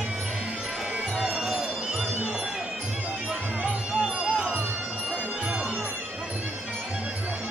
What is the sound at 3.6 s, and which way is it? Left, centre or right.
Music, right.